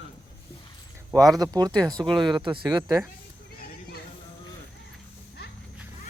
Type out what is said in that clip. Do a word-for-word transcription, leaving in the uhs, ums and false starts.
ವಾರದ ಪೂರ್ತಿ ಹಸುಗಳು ಇರುತ್ತೆ, ಸಿಗುತ್ತೆ.